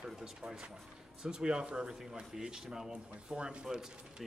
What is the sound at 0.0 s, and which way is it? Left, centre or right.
A man's voice, centre.